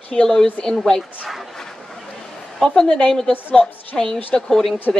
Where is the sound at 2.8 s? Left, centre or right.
Centre.